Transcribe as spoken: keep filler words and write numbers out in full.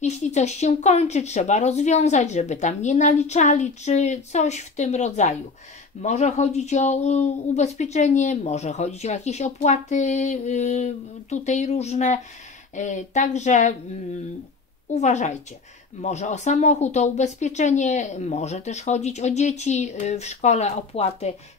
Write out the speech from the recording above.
Jeśli coś się kończy, trzeba rozwiązać, żeby tam nie naliczali, czy coś w tym rodzaju. Może chodzić o ubezpieczenie, może chodzić o jakieś opłaty tutaj różne. Także uważajcie. Może o samochód, o ubezpieczenie, może też chodzić o dzieci w szkole, opłaty.